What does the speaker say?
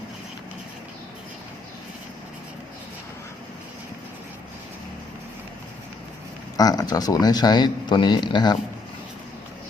จากศูนย์ให้ใช้ตัวนี้นะครับ